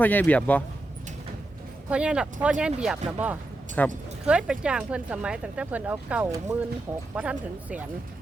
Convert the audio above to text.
พ่อใหญ่เบียบบ่ พ่อใหญ่น่ะพ่อใหญ่เบียบน่ะบ่ ครับ เคยไปจ้างเพิ่นสมัยตั้งแต่เพิ่นเอา96,000บ่ทันถึงแสน